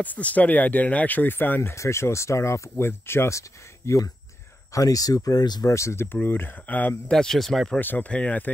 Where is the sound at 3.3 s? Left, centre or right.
Left.